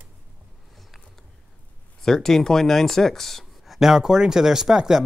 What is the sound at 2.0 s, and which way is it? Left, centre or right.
Speech, centre.